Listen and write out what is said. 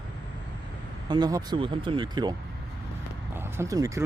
한강 합수부 3.6km. 아, 3.6km.